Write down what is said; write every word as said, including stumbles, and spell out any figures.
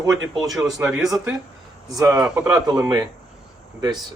Сьогодні вийшло нарізати. За... Потратили ми десь.